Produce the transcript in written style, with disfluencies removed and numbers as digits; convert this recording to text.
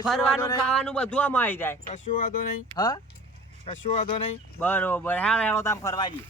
ફરવાનું ખાવાનું બધું આમાં આવી જાય. કશું વાંધો નહીં. હા. કશું વાંધો નહીં. બરોબર, હેડો હેડો, તામ ફરવા જઈએ.